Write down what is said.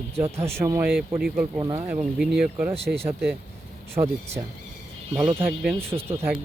যথাসময়ে পরিকল্পনা এবং বিনিয়োগ করা, সেই সাথে সদিচ্ছা। ভালো থাকবেন, সুস্থ থাকবেন।